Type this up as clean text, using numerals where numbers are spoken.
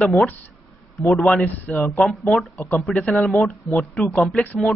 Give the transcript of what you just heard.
The modes. Mode 1 is comp mode or computational mode, mode 2 complex mode.